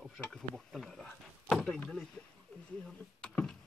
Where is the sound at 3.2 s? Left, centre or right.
Centre.